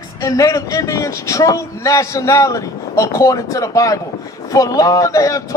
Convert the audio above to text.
And Native Indians' true nationality according to the Bible. For long they have